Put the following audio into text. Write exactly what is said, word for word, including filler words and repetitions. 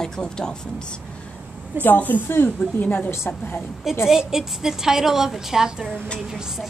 Cycle of dolphins. Dolphin food would be another subheading. yes. It's it, it's the title of a chapter of Major Six.